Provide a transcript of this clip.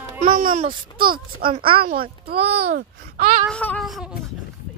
My name is Stitch and I like blue.